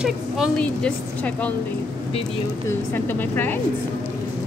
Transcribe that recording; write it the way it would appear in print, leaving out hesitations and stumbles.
Check only, just check only video to send to my friends.